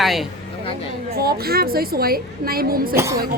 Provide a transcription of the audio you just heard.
ขอภาพสวยๆ ในมุมสวยๆของ